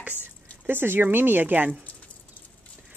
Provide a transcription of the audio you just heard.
This is your Mimi again.